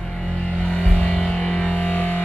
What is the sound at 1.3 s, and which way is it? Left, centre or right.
Music, centre.